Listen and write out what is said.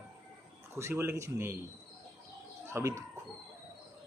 খুশি বলে কিছু নেই, সবই দুঃখ।